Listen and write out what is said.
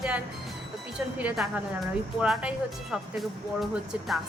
আর পিছন ফিরে তাকানো যাবে না। ওই পড়াটাই হচ্ছে সব থেকে বড় হচ্ছে টাস্ক।